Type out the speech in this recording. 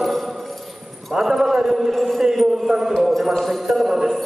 またまた両決ステイゴールドタンクのお出ましといったところです。